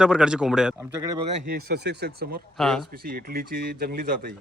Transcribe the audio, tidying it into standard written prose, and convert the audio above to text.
त्या प्रकारचे कोंबडे आहेत. आमच्याकडे बघा, हे ससेक्स आहेत समोर. स्पीसी इटलीची जंगली जात आहे.